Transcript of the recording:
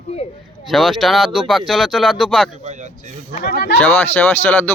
সাবাস, টানা, আর দু পাক, চলো চলো, আর দু পাক। সাবাস সাবাস, চলো আর দু।